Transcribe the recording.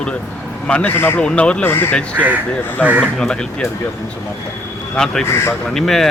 நம்ம அண்ணன் சொன்னாப்புல 1 ஹவரில் வந்து டைஜஸ்ட் ஆகிடுது, நல்லா உடம்புக்கு நல்லா ஹெல்த்தியாக இருக்குது அப்படின்னு சொன்னாப்புல. நான் ட்ரை பண்ணி பார்க்கலாம். இனிமேல்.